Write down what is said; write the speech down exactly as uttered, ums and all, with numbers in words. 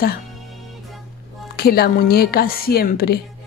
Que la muñeca siempre.